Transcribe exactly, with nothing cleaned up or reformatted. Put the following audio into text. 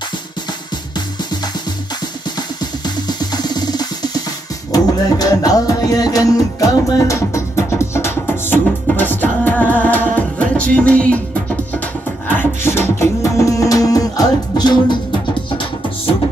உலக நாயகன் Kamal, super star Rajini, action king Arjun.